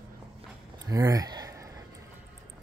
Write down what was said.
All right.